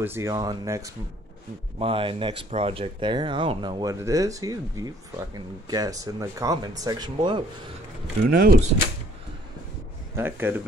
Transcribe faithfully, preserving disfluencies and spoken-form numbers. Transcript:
Is he on next? My next project there. I don't know what it is. You, you fucking guess in the comment section below. Who knows? That could have